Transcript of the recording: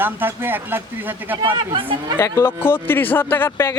দাম থাকবে 1,30,000 টাকা পার পিস। 1,30,000 টাকার প্যাকেজ।